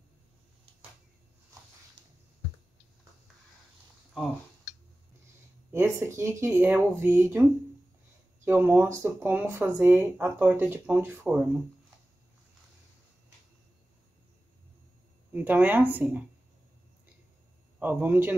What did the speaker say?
Ó. Esse aqui que é o vídeo que eu mostro como fazer a torta de pão de forma. Então, é assim, ó. Ó, vamos de